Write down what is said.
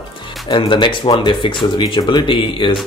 And the next one they fixed was reachability is